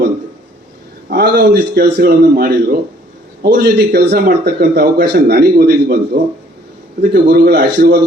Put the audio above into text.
ಬಂತು. ಆಗ ಒಂದಿಷ್ಟು ಕೆಲಸಗಳನ್ನು ಮಾಡಿದರು. ಅವ್ರ ಜೊತೆ ಕೆಲಸ ಮಾಡ್ತಕ್ಕಂಥ ಅವಕಾಶ ನನಗೆ ಒದಗಿ ಬಂತು. ಅದಕ್ಕೆ ಗುರುಗಳ ಆಶೀರ್ವಾದ.